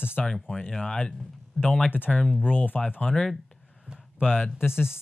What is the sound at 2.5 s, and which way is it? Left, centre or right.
Speech, left.